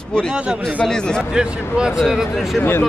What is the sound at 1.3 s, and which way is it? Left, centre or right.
Speech, centre.